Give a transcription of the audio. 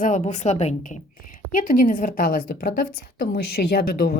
Був слабенький. Я тоді не зверталась до продавця, тому що я дуже довго.